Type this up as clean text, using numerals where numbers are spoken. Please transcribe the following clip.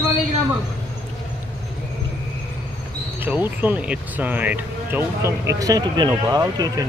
1461, 1461 રૂપિયાનો ભાવ થયો છે.